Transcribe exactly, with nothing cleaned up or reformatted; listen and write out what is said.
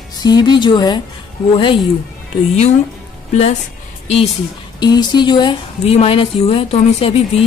C B जो है वो है यू, तो U plus E C, E C जो है we minus you है, तो हम इसे अभी वी।